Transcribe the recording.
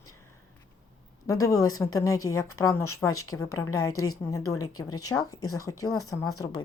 Надивилась в інтернеті, як вправно швачки виправляють різні недоліки в речах, і захотіла сама зробити.